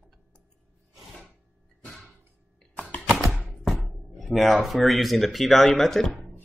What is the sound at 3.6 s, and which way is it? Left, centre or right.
Speech, centre.